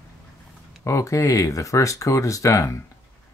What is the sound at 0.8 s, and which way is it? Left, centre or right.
Speech, left.